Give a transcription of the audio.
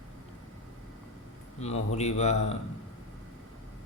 মুহুরি বা।